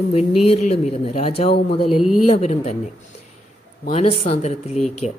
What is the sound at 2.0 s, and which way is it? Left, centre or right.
Speech, centre.